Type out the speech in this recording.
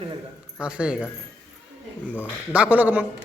असं आहे का? बरं, दाखवलं का मग?